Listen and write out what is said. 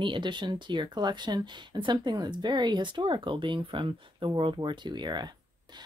Neat addition to your collection and something that's very historical, being from the World War II era.